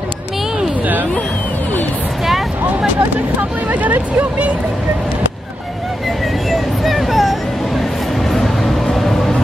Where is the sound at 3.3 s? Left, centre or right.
Right.